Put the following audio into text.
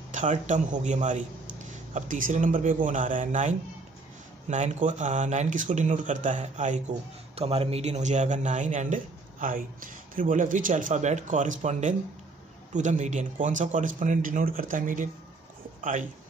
Third term होगी हमारी। अब तीसरे नंबर पे कौन आ रहा है? 9। 9 किसको डिनोट करता है? आई को। तो हमारा मीडियन हो जाएगा 9 एंड I. फिर बोला which alphabet correspondent to the median, कौन सा कॉरेस्पॉन्डेंट डिनोट करता है मीडियन को? आई।